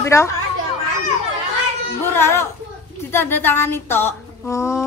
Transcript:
Piro? Ora ditandatangani tok. Oh.